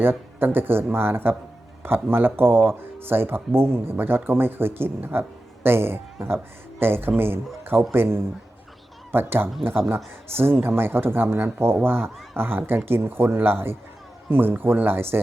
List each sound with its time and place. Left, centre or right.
0.0 s a man's voice: right